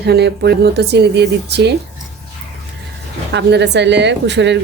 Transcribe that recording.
এখানে পরিমাণ মতো চিনি দিয়ে দিচ্ছি। আপনারা চাইলে কুসুরের।